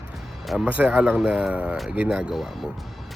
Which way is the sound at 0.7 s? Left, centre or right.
Right.